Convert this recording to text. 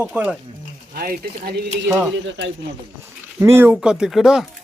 मोकळ आहे. हा, इथेच खाली बिली गेले का काय कुणाला. मी येऊ का तिकडं?